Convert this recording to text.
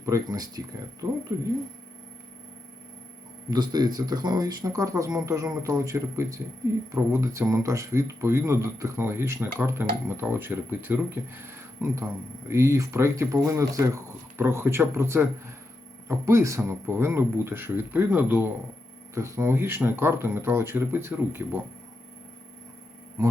Проєктна стійка, то тоді достається технологічна карта з монтажу металочерепиці і проводиться монтаж відповідно до технологічної карти металочерепиці руки. Ну, там, і в проєкті повинно це, хоча б про це описано повинно бути, що відповідно до технологічної карти металочерепиці руки, бо